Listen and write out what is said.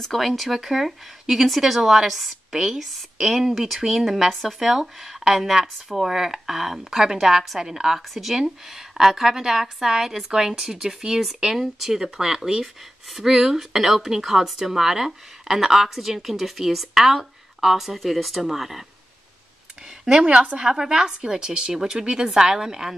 Going to occur. You can see there's a lot of space in between the mesophyll, and that's for carbon dioxide and oxygen. Carbon dioxide is going to diffuse into the plant leaf through an opening called stomata, and the oxygen can diffuse out also through the stomata. And then we also have our vascular tissue, which would be the xylem and